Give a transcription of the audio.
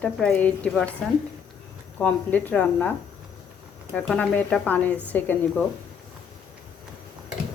এটা প্রায় 80% কমপ্লিট রান্না। এখন আমি এটা পানি সেকে নিব।